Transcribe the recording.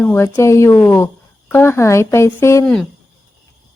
หัวใจอยู่ ก็หายไปสิ้น